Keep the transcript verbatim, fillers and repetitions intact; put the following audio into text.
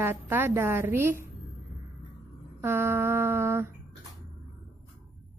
Data dari uh,